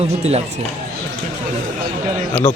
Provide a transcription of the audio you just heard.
অনুভূতি লাগছে। আর।